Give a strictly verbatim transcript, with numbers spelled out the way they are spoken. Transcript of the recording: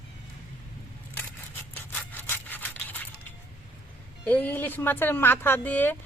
এই ইলিশ মাছের মাথা দিয়ে।